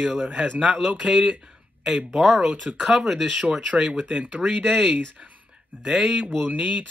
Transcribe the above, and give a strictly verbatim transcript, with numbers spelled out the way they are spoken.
Dealer has not located a borrow to cover this short trade within three days, they will need